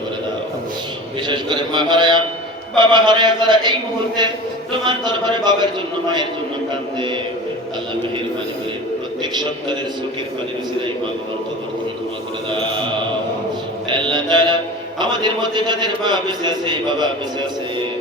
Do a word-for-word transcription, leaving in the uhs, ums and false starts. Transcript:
করে দাও। বিশেষ করে মা হারায়া, বাবা হারায়া যারা এই মুহূর্তে তোমার দরবারে বাবার জন্য, মায়ের জন্য কান্দে, আল্লাহ মেহেরবানি করে প্রত্যেক সন্তানের চোখের পানির উসিলায় মা বাবার কবর তুমি ক্ষমা করে দাও। আল্লাহ তাআলা, আমাদের মধ্যে যাদের মা বেঁচে আছে, বাবা বেঁচে আছে।